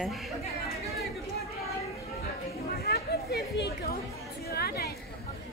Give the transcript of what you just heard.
What happens if you go to